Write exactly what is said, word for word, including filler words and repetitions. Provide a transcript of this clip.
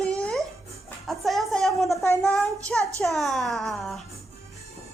At sayaw-sayaw muna tayo ng cha-cha.